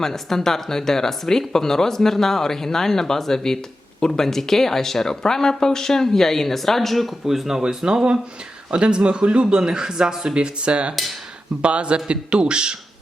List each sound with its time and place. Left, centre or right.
0.0 s speech: centre
8.7 s speech: right